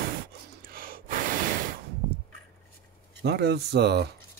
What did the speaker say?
Not as